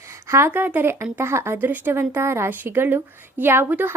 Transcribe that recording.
ಹಾಗಾದರೆ ಅಂತಹ ಅದೃಷ್ಟವಂತ ರಾಶಿಗಳು ಯಾವುದು?